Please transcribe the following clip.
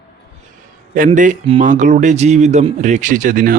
എന്റെ മകളുടെ ജീവിതം രക്ഷിച്ചതിന്.